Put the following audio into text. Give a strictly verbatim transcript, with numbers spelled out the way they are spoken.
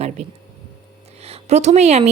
পারবেন। প্রথমেই আমি।